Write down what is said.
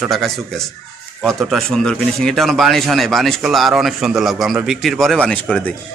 টাকায় সুকেস, কতটা সুন্দর ফিনিশিং। এটা কোনো বার্নিশ হয় নাই, বার্নিশ করলে আরও অনেক সুন্দর লাগবে। আমরা বিক্রির পরে বার্নিশ করে দিই।